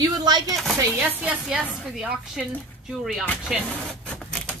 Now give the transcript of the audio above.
You would like it, say yes, yes, yes for the auction, jewelry auction.